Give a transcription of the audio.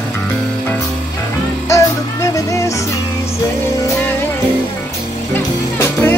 And the living is easy.